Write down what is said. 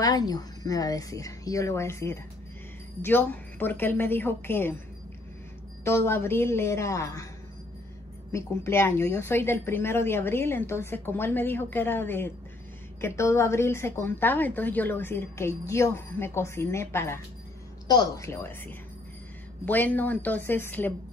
Años, me va a decir. Y yo le voy a decir, yo, porque él me dijo que todo abril era mi cumpleaños. Yo soy del 1 de abril, entonces como él me dijo que era de que todo abril se contaba, entonces yo le voy a decir que yo me cociné para todos, le voy a decir. Bueno, entonces le